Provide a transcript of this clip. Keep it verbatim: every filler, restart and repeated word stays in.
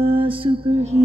Superhero.